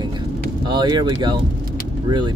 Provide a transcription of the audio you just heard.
Oh, here we go. Really.